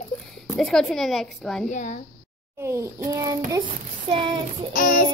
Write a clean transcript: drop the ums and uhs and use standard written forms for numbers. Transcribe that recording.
Let's go to the next one. Yeah. Okay, and this set is